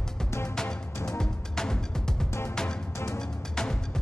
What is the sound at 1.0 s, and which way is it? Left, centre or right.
Music, centre.